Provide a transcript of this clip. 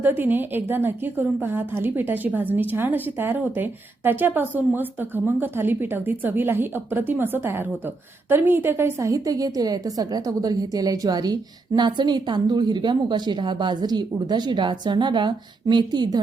पद्धतीने एकदा नक्की करून पहा. थालीपीठाची भाजणी छान अशी तयार होते. त्याच्यापासून मस्त खमंग थालीपीठ अगदी चवीलाही अप्रतिम असं तयार होतं. तर मी इथे काही साहित्य घेतलेलं आहे. तर सगळ्यात अगोदर घेतलेलं आहे ज्वारी, नाचणी, तांदूळ, हिरव्या मुगाची डाळ, बाजरी, उडदाची डाळ, चणा डाळ, मेथी.